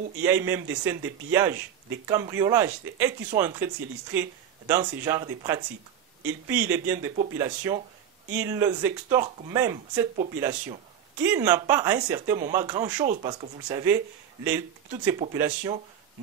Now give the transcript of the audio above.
Il y a eu même des scènes de pillage, des cambriolages, et qui sont en train de s'illustrer dans ce genre de pratiques. Ils pillent les biens des populations, ils extorquent même cette population, qui n'a pas à un certain moment grand-chose, parce que vous le savez, toutes ces populations